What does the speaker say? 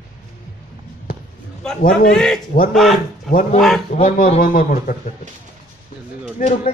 One more, one more, one more. One more, one more, more, cut cut. नहीं रुकने।